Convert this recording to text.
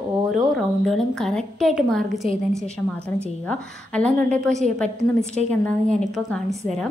ഓരോ റൗണ്ടുകളും കറക്റ്റായിട്ട് മാർക്ക് ചെയ്തതിന് ശേഷം മാത്രം ചെയ്യുക. അല്ലാന്നുണ്ടെങ്കിൽ ഇപ്പോൾ പറ്റുന്ന മിസ്റ്റേക്ക് എന്താണെന്ന് ഞാനിപ്പോൾ കാണിച്ചു തരാം.